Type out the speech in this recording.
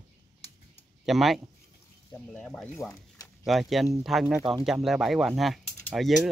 Trăm mấy? 107 hoành. Rồi trên thân nó còn 107 hoành ha. Ở dưới.